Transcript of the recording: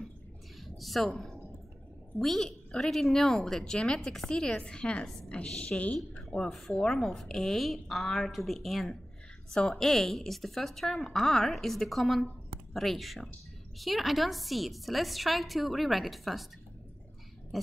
So we already know that geometric series has a shape or a form of A, R to the n. So A is the first term, R is the common ratio. Here I don't see it, so let's try to rewrite it first.